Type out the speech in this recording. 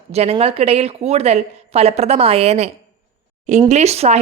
ജനങ്ങൾക്കിടയിൽ കൂടുതൽ ഫലപ്രദമായേനെ. ഇംഗ്ലീഷ്.